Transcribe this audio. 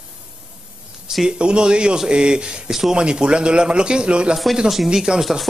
Sí, uno de ellos estuvo manipulando el arma. Las fuentes nos indican, nuestras